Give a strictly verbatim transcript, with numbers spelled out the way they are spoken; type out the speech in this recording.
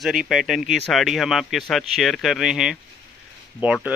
जरी pattern की साड़ी हम आपके साथ शेयर कर रहे हैं। बॉर्डर।